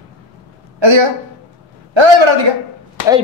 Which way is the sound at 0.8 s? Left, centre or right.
Right.